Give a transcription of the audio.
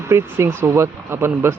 प्रीत सिंग सोबत आपण बस.